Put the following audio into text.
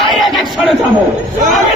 Direct অ্যাকশনে যাবো। আমি।